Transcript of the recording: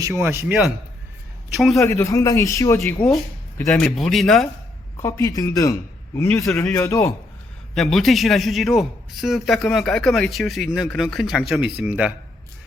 시공하시면 청소하기도 상당히 쉬워지고, 그 다음에 물이나 커피 등등 음료수를 흘려도 그냥 물티슈나 휴지로 쓱 닦으면 깔끔하게 치울 수 있는 그런 큰 장점이 있습니다.